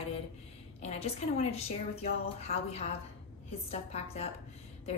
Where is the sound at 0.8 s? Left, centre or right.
Left.